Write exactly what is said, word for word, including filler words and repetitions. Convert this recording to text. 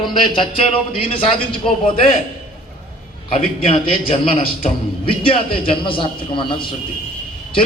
ఉంది. చచ్చేలోపు దీన్ని సాధించుకోకపోతే అవిజ్ఞాతే జన్మ నష్టం, విజ్ఞాతే జన్మ సార్థకం అన్నది శృతి.